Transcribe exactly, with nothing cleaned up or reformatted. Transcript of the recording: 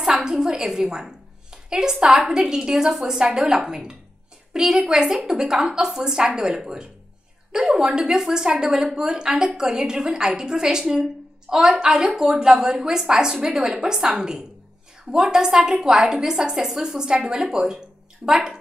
Something for everyone. Let us start with the details of full stack development. Prerequisite to become a full stack developer. Do you want to be a full stack developer and a career-driven I T professional? Or are you a code lover who aspires to be a developer someday? What does that require to be a successful full stack developer? But